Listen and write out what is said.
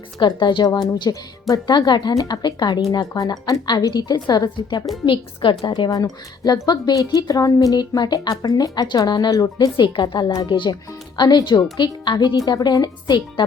કરતા જવાનું છે. બધા ગાંઠાને આપણે કાઢી નાખવાના અને આવી રીતે સરસ રીતે આપણે મિક્સ કરતા રહેવાનું. લગભગ 2થી 3 મિનિટ માટે આપણને આ ચણાના લોટને શેકાતા લાગે છે. અને જો કંઈક આવી રીતે આપણે એને શેકતા.